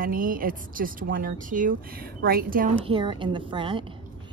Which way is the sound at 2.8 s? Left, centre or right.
Centre.